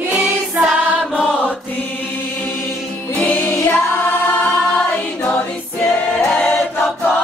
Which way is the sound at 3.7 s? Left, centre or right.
Left.